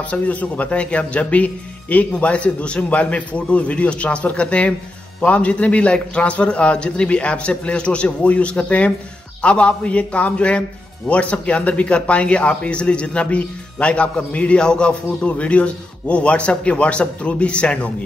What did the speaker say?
आप सभी दोस्तों को बताएं कि हम जब भी एक मोबाइल से दूसरे मोबाइल में photo videos transfer करते हैं तो हम जितने भी लाइक ट्रांसफर जितनी भी ऐप्स है प्ले स्टोर से वो यूज करते हैं। अब आप ये काम जो है व्हाट्सएप के अंदर भी कर पाएंगे। आप इजीली जितना भी लाइक आपका मीडिया होगा, फोटो वीडियोस, वो व्हाट्सएप के व्हाट्सएप थ्रू भी सेंड होंगी।